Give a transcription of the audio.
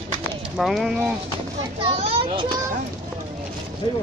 Vámonos. Hasta 8.